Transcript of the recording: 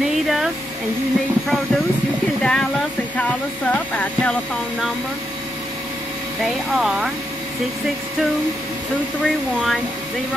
Need us and you need produce, you can dial us and call us up. Our telephone number, they are 662-231-00.